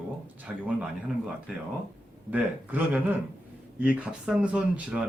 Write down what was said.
작용을 많이 하는 것 같아요. 네, 그러면은 이 갑상선 질환.